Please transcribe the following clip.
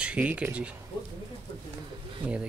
ठीक है जी, ये।